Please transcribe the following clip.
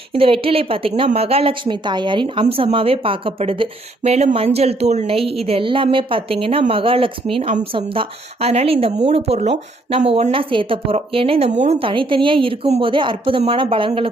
இந்த வெற்றிலை பார்த்திங்கன்னா மகாலட்சுமி தாயாரின் அம்சமாகவே பார்க்கப்படுது. மேலும் மஞ்சள் தூள், நெய் இது எல்லாமே பார்த்திங்கன்னா மகாலட்சுமியின் அம்சம்தான். அதனால் இந்த மூணு பொருளும் நம்ம ஒன்றா சேர்த்த போகிறோம். ஏன்னா இந்த மூணும் தனித்தனியாக இருக்கும்போதே அற்புதமான பலன்களை